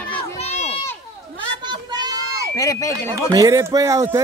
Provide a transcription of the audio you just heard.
Mire, pues, a usted.